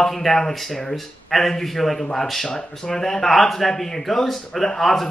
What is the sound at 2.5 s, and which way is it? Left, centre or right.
Speech, centre.